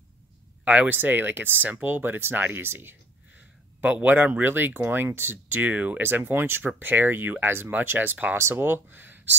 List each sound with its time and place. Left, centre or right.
0.7 s speech: right
0.9 s speech: right
3.3 s speech: right
5.6 s speech: right
6.0 s speech: right